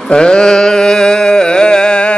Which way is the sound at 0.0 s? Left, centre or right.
Centre.